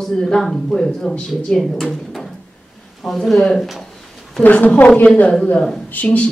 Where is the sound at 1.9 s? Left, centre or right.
Centre.